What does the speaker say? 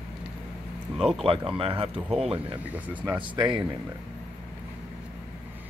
Look like I might have to hold in there because it's not staying in there.